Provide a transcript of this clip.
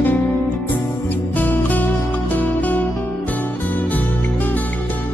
(no speech)